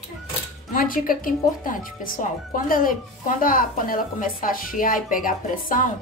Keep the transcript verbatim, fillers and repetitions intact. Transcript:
Uma dica aqui importante, pessoal. Quando ela, quando a panela começar a chiar e pegar pressão,